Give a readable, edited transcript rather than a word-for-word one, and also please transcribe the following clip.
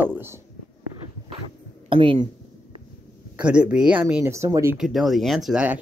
I mean, could it be? I mean, if somebody could know the answer, that